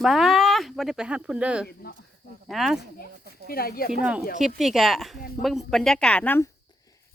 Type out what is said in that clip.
บ้าบ่ได้ไปฮัดพุ่นเด้อ นะ พี่น้องคลิปนี้กะเบิ่งบรรยากาศน้ำ